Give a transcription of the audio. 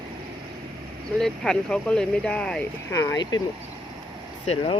เมล็ดพันธุ์เขาก็เลยไม่ได้หายไปหมด เสร็จแล้ว